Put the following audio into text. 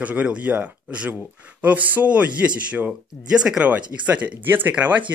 Я уже говорил, я живу в соло, есть еще детская кровать. И, кстати, детская кровать.